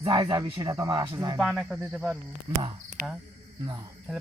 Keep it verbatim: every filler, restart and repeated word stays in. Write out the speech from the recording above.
যাই যাবি সেটা তো আমার আসে যায় না। তুই পান একটা দিতে পারবো? না। হ্যাঁ। না। তাহলে।